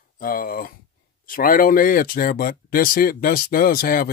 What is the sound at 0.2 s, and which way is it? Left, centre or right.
Speech, left.